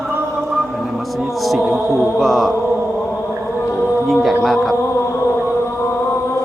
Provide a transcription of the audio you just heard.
ภายในมัสยิดสีชมพูก็ โอ้ยิ่งใหญ่มากครับ